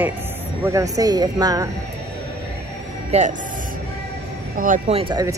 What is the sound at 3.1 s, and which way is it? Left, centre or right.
Speech, right.